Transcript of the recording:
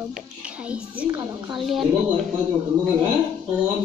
Guys, kalau kalian Det var bare et par dråper med farge. Og da.